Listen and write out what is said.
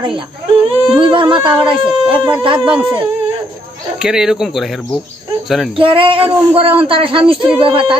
দুইবার মাথা বাড়াইছে, একবার দাঁত ভাঙছে। কেরে এরকম করে হের বউ জানেন? কেরে এরকম করে এখন তারা স্বামী স্ত্রীর ব্যাপার।